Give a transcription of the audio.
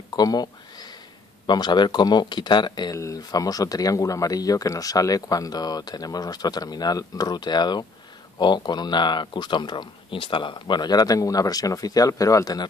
Vamos a ver cómo quitar el famoso triángulo amarillo que nos sale cuando tenemos nuestro terminal ruteado o con una custom ROM instalada. Bueno, ya ahora tengo una versión oficial, pero al tener